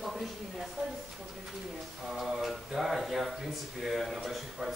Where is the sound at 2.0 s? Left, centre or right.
Centre.